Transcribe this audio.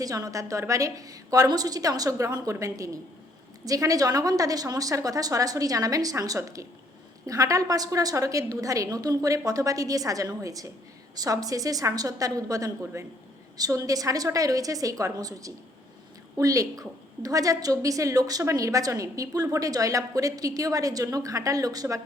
জনতার দরবারে কর্মসূচিতে অংশগ্রহণ করবেন তিনি, যেখানে জনগণ তাদের সমস্যার কথা সরাসরি জানাবেন সাংসদকে। ঘাটাল পাঁশকুড়া সড়কের দুধারে নতুন করে পথবাতি দিয়ে সাজানো হয়েছে। সবশেষে সাংসদ তার উদ্বোধন করবেন। সন্ধ্যে 6:30টায় রয়েছে সেই কর্মসূচি। উল্লেখ্য, 2024-এর লোকসভা নির্বাচনে বিপুল ভোটে জয়লাভ করে তৃতীয়বারের জন্য ঘাটাল লোকসভা।